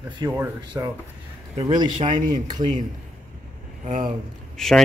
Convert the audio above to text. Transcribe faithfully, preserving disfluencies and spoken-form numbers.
A few orders, so they're really shiny and clean. Um, Shiny.